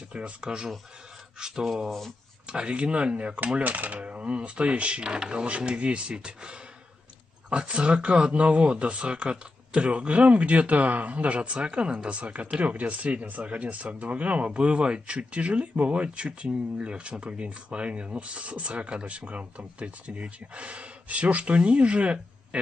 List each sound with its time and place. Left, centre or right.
0.1 s speech: right
1.4 s a sound: centre
2.4 s speech: centre